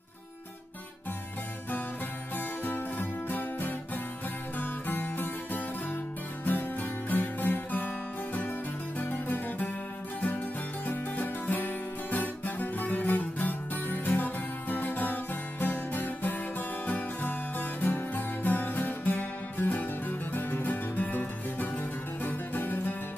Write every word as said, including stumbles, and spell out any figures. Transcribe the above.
(no speech)